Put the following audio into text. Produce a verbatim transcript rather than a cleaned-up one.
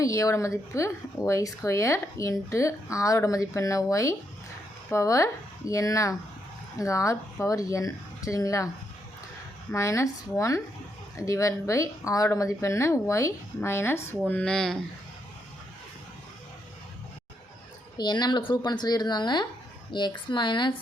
ஏவோட மதிப்பு Y square into ஆரோட மதிப்பு என்ன? ஒய் பவர் என்ன? இங்கே R power n, சரிங்களா? Minus one divide by ஆரோட மதிப்பு என்ன? ஒய் மைனஸ் ஒன்று. இப்போ என்ன நம்மளை ப்ரூவ் பண்ண சொல்லியிருந்தாங்க? X minus.